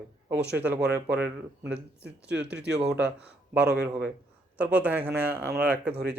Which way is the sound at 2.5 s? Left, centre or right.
Right.